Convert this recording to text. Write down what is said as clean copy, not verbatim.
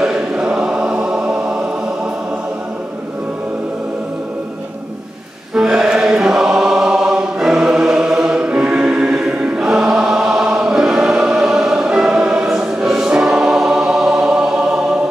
Wij danken u namens de stad.